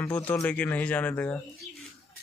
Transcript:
Tempo तो लेके नहीं जाने देगा।